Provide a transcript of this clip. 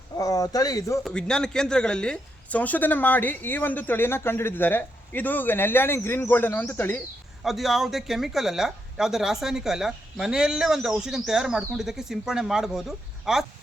ತಳಿ ಇದು. ವಿಜ್ಞಾನ ಕೇಂದ್ರಗಳಲ್ಲಿ ಸಂಶೋಧನೆ ಮಾಡಿ ಈ ಒಂದು ತಳಿಯನ್ನು ಕಂಡುಹಿಡಿದಿದ್ದಾರೆ. ಇದು ನೆಲ್ಯಾಣಿ ಗ್ರೀನ್ ಗೋಲ್ಡ್ ಅನ್ನುವಂಥ ತಳಿ. ಅದು ಯಾವುದೇ ಕೆಮಿಕಲ್ ಅಲ್ಲ, ಯಾವುದೇ ರಾಸಾಯನಿಕ ಅಲ್ಲ. ಮನೆಯಲ್ಲೇ ಒಂದು ಔಷಧಿಯನ್ನು ತಯಾರು ಮಾಡ್ಕೊಂಡು ಇದಕ್ಕೆ ಸಿಂಪಡಣೆ ಮಾಡಬಹುದು. ಆ.